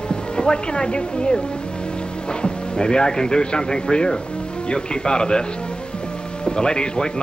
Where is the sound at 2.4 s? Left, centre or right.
Left.